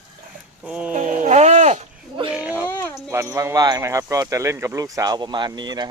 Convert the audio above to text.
โอ้ นี่ครับวันว่างๆนะครับ ก็จะเล่นกับลูกสาวประมาณนี้นะ